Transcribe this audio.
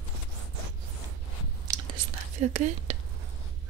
Does that feel good?